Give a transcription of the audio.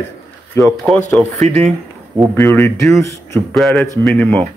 Your cost of feeding will be reduced to barest minimum.